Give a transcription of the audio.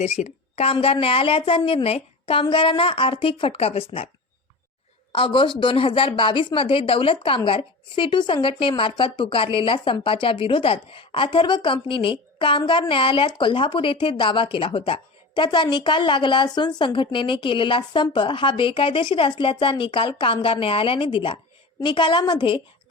कामगार न्यायालयाचा निर्णय, कामगारांना आर्थिक फटका बसणार. ऑगस्ट 2022मध्ये दौलत कामगार सीटू संघटनेमार्फत पुकारलेला संपाच्या विरोधात अथर्व कंपनीने कामगार न्यायालयात कोल्हापूर येथे दावा केला होता. त्याचा निकाल लागला असून संघटनेने केलेला संप हा बेकायदेशीर असल्याचा निकाल कामगार न्यायालयाने दिला. निकालामध्ये.